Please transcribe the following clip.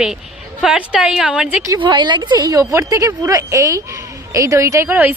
First time আমার যে কি ভয় লাগছে, এই ওপর থেকে পুরো এই দড়িটাই করে ওই।